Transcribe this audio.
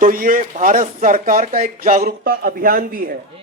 तो ये भारत सरकार का एक जागरूकता अभियान भी है।